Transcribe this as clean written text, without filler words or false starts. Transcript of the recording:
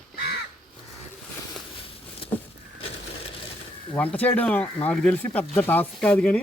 వంట చేయడం నాకు తెలిసి పెద్ద టాస్క్ కాదు, కానీ.